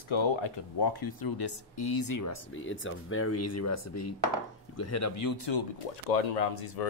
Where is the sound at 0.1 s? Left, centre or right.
Left.